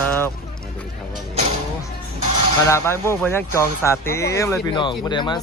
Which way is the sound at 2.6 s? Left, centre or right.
Centre.